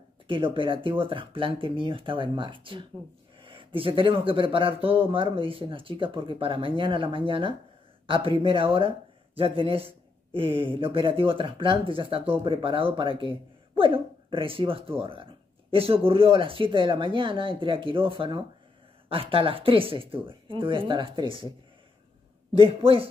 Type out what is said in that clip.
Que el operativo trasplante mío estaba en marcha. Dice, tenemos que preparar todo, Omar, me dicen las chicas, porque para mañana a la mañana, a primera hora, ya tenés el operativo trasplante, ya está todo preparado para que, bueno, recibas tu órgano. Eso ocurrió a las 7 de la mañana, entré a quirófano, hasta las 13 estuve hasta las 13. Después